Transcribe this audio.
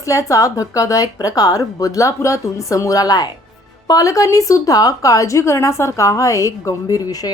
असल्याचा धक्कादायक प्रकार बदलापुरातून समोर आलाय. पालकांनी सुद्धा काळजी करण्यासारखा हा एक गंभीर विषय.